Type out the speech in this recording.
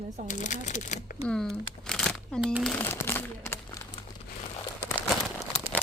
2 ยู 50 อันนี้